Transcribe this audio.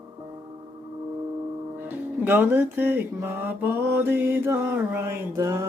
Gonna take my body down right down.